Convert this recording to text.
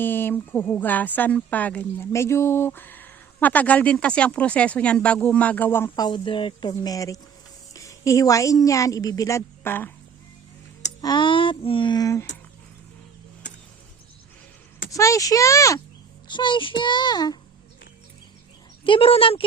Huhugasan pa, ganyan. Medyo matagal din kasi ang proseso niyan bago magawang powder turmeric. Hihiwain yan, ibibilad pa. At, Saisya! Saisya! Di ba?